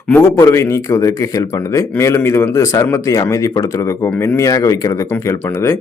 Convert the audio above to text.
முகப்பருவை நீக்குவதற்கு ஹெல்ப் பண்ணுது. மேலும் இது வந்து சருமத்தை அமைதிப்படுத்துறதுக்கும் மென்மையாக வைக்கிறதுக்கும் ஹெல்ப் பண்ணுது.